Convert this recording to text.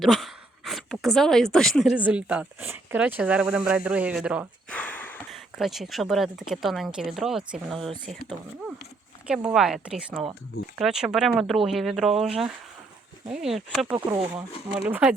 Показала і точний результат. Коротше, зараз будемо брати друге відро. Коротше, якщо берете таке тоненьке відро, оці воно з усіх, то, ну, таке буває, тріснуло. Коротше, беремо друге відро вже. І все по кругу. Малювати.